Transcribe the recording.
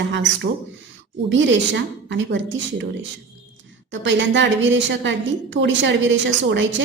हा स्ट्रोक, उभी रेषा आणि वरती शिरोरेषा. तर पहिल्यांदा आडवी रेषा काढली, थोडीशी आडवी रेषा सोडायची.